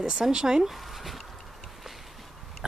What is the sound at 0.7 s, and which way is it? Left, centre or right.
Dog, centre.